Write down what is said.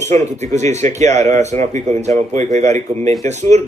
Sono tutti così, sia chiaro, sennò qui cominciamo poi con i vari commenti assurdi.